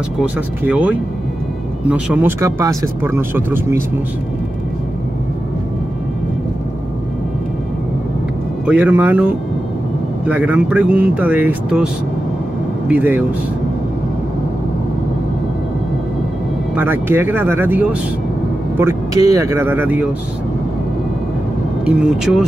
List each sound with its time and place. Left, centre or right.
0.2 s speech: centre
8.6 s speech: centre
16.7 s speech: centre
21.8 s speech: centre